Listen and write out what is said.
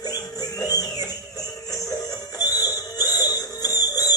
(no speech)